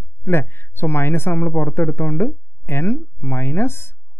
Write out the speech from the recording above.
അല്ലേ? So minus നമ്മൾ പുറത്തെടുത്തോണ്ട് N minus.